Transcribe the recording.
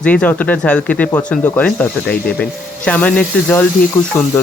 যে যতটা ঝাল খেতে পছন্দ করেন ততটাই দেবেন। সামান্য একটু জল দিয়ে খুব সুন্দর।